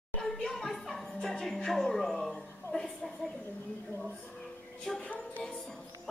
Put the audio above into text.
Go beyond myself. Tettycoro! Best let her go, Eagles. She'll come to herself.